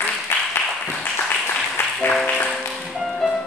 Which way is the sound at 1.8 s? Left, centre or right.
Left.